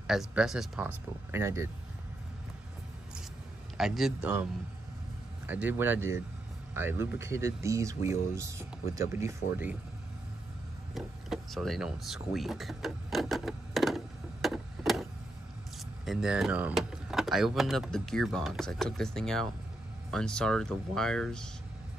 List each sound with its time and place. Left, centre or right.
0.0 s speech: centre
3.7 s speech: centre
5.5 s speech: centre
11.0 s a sound: centre
16.1 s speech: centre